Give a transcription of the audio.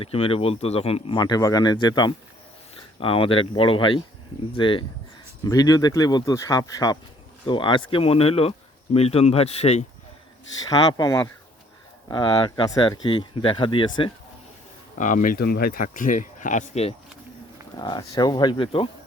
কি মেরে বলতো যখন মাঠে বাগানে যেতাম, আমাদের এক বড় ভাই যে ভিডিও দেখলেই বলতো সাপ সাপ। তো আজকে মনে হলো মিল্টন ভাইয়ের সেই সাপ আমার কাছে আর কি দেখা দিয়েছে। মিল্টন ভাই থাকলে আজকে সেও ভয় পেত।